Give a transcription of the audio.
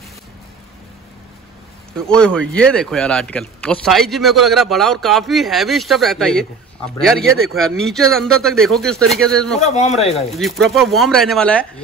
ओए होए, ये देखो यार आर्टिकल, और साइज भी मेरे को लग रहा है बड़ा और काफी हैवी स्टफ रहता है ये। देखो, आप brand देखो। यार ये देखो यार, नीचे से अंदर तक देखो किस तरीके से इसमें जी, पूरा वार्म रहेगा ये। प्रॉपर वार्म रहने वाला है।